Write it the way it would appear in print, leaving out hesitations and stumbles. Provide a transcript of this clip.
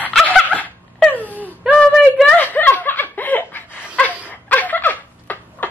Oh my God!